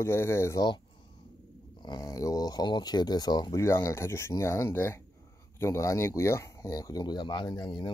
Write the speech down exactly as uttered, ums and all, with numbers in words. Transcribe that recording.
회사에서 어, 요거 엉겅퀴에 대해서 물량을 대줄 수 있냐 하는데 그 정도는 아니고요. 예, 그 정도야 많은 양이 있는.